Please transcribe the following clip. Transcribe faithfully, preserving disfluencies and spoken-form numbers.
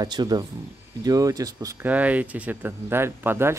Отсюда идете, спускаетесь, это даль, подальше.